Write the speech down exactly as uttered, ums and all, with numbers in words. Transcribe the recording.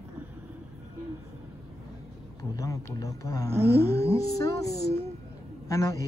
Pulang-pula pa. Ay, sus. Ano?